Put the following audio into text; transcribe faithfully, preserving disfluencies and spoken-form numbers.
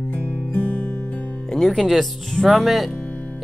And you can just strum it.